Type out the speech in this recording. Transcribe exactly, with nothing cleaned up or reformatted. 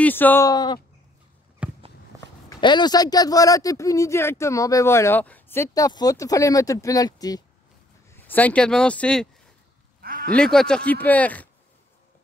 Ça. Et le cinq quatre, voilà, t'es puni directement. Ben voilà, c'est ta faute, fallait mettre le penalty. cinq quatre, maintenant c'est l'Équateur qui perd.